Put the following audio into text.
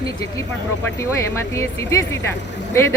જેટલી પણ પ્રોપર્ટી હોય એમાંથી એ સીધે સીધા બે.